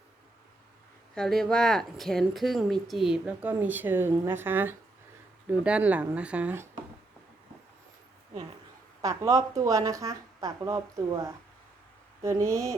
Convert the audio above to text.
เขาเรียกว่าแขนครึ่งมีจีบแล้วก็มีเชิงนะคะ ดูด้านหลังนะคะ ปักรอบตัวนะคะ ปักรอบตัว ตัวนี้